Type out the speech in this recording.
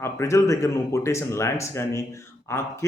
ఆ ప్రజల దగ్గర నువ్వు కొట్టేసిన ల్యాండ్స్ కానీ, ఆ.